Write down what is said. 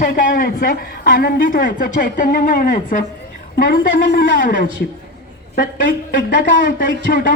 काय व्हायचं, आनंदित व्हायचं, चैतन्यमय व्हायचं, म्हणून त्यांना मुलं आवडायची. तर एकदा काय होतं, एक छोटा